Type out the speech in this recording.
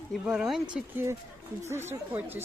І баранчики, і все, що хочеш.